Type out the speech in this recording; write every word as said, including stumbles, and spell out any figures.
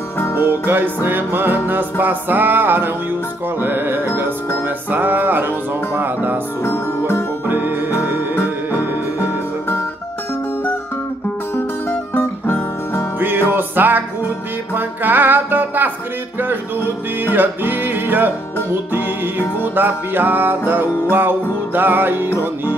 Poucas semanas passaram e os colegas começaram a zombar da sua pobreza. Virou saco de pancada das críticas do dia a dia, o motivo da piada, o alvo da ironia.